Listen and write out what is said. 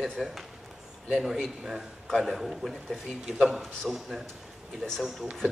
لا نعيد ما قاله ونكتفي بضم صوتنا إلى صوته.